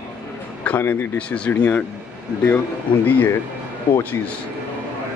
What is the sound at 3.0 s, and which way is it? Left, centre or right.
Speech, left.